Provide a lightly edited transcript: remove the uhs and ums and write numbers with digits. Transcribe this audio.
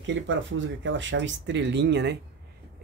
Aquele parafuso com aquela chave estrelinha, né?